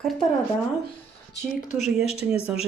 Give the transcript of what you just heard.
Karta rada. Ci, którzy jeszcze nie zdążyli.